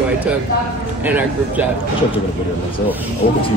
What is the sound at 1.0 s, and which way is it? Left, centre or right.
Speech, centre.